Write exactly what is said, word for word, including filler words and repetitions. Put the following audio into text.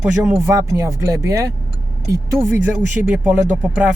Poziomu wapnia w glebie i tu widzę u siebie pole do poprawki.